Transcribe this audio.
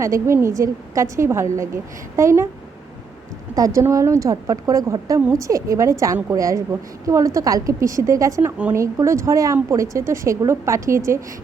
দেখবে নিজের কাছেই ভালো লাগে, তাই না? তার জন্য ভাবলাম ঝটপট করে ঘরটা মুছে এবারে চান করে আসবো। কী বলতো, কালকে পিসিদের কাছে না অনেকগুলো ঝড়ে আম পড়েছে, তো সেগুলো পাঠিয়েছে।